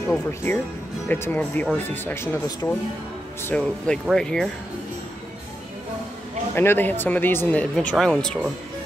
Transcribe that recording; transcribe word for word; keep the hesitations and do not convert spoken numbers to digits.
Over here, it's more of the R C section of the store. So, like right here, I know they had some of these in the Adventure Island store.